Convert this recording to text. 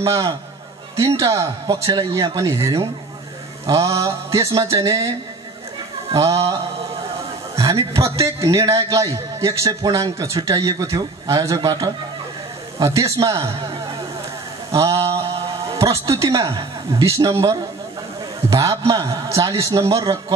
मा तीनटा पक्षलाई यहाँ पनि हेऱ्यौँ। त्यसमा चाहिँ नि हामी प्रत्येक निर्णायकलाई 100 पूर्णाङ्क छुट्याइएको थियो आयोजकबाट। त्यसमा प्रस्तुतिमा 20 नम्बर, भावमा 40 नम्बर र।